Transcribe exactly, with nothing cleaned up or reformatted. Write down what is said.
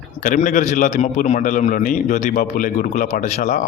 కరీంనగర్ జిల్లా తిమ్మాపూర్ మండలంలోని జ్యోతిబాపూలే గురుకుల పాఠశాల.